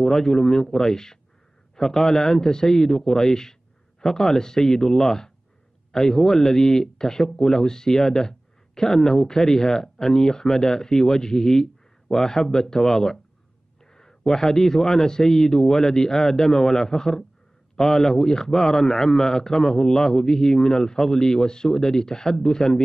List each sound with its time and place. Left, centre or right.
0.0 s a man's voice: centre